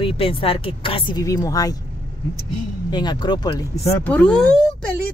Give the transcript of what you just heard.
Y pensar que casi vivimos ahí, en Acrópolis. Por un pelito.